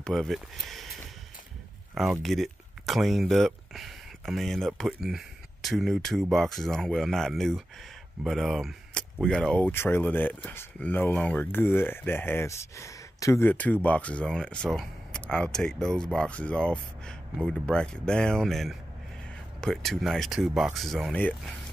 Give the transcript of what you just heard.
Of it. I'll get it cleaned up. I may end up putting two new toolboxes on. Well, not new, but we got an old trailer that's no longer good that has two good toolboxes on it. So I'll take those boxes off, move the bracket down, and put two nice toolboxes on it.